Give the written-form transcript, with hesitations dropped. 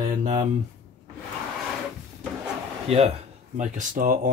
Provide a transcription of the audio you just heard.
Then yeah, make a start